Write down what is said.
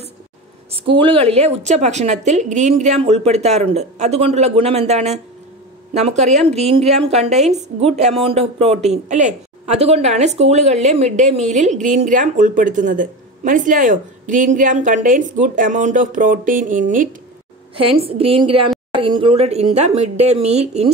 സ്കൂളുകളിലെ ഉച്ചഭക്ഷണത്തിൽ green gram ഉൾപ്പെടുത്താറുണ്ട്. അതുകൊണ്ടുള്ള ഗുണം എന്താണ്? നമുക്കറിയാം, green gram contains good amount of protein, അല്ലേ? അതുകൊണ്ടാണ് സ്കൂളുകളിലെ മിഡ് ഡേ മീലിൽ ഗ്രീൻ ഗ്രാം ഉൾപ്പെടുത്തുന്നത്. മനസ്സിലായോ? Green gram contains good amount of protein in it. Hence green gram are included in the mid day meal in.